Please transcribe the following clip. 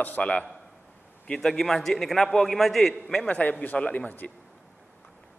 Salah. Kita pergi masjid ni kenapa pergi masjid? Memang saya pergi solat di masjid.